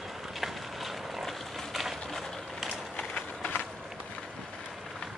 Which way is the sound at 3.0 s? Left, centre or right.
Left.